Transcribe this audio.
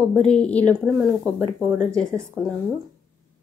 కొబ్బరి ఈ లోపల మనం కొబ్బరి పౌడర్ చేసేసుకున్నాము.